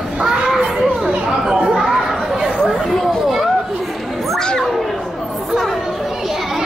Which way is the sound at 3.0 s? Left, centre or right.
Centre.